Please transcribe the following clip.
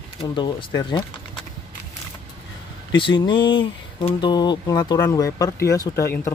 Untuk setirnya. Di sini untuk pengaturan wiper dia sudah.